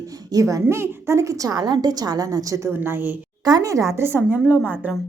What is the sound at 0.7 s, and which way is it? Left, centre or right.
A woman's voice, right.